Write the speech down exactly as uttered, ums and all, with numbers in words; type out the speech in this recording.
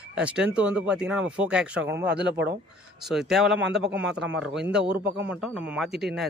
Strength வந்து பார்த்திங்கன்னா நம்ம ஃபோக் ஆக்ஸ்ட்ரா பண்ணும்போது அதில் படும். ஸோ தேவையில்லாமல் அந்த பக்கம் மாற்றுற மாதிரி இருக்கும். இந்த ஒரு பக்கம் மட்டும் நம்ம மாற்றிட்டு என்ன.